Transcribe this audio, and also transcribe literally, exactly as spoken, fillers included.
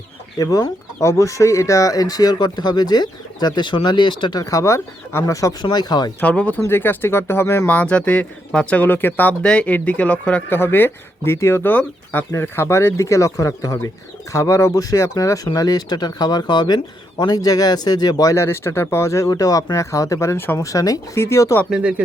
এবং অবশ্যই এটা এনশিওর করতে হবে যে যাতে সোনালি স্টার্টার খাবার আমরা সব সময় খাওয়াই। সর্বপ্রথম যে কাজটি করতে হবে, মা যাতে বাচ্চাগুলোকে তাপ দেয় এর দিকে লক্ষ্য রাখতে হবে। দ্বিতীয়ত আপনার খাবারের দিকে লক্ষ্য রাখতে হবে। খাবার অবশ্যই আপনারা সোনালি স্টার্টার খাবার খাওয়াবেন। অনেক জায়গায় আছে যে ব্রয়লার স্টার্টার পাওয়া যায়, ওটাও আপনারা খাওয়াতে পারেন, সমস্যা নেই। তৃতীয়ত আপনাদেরকে।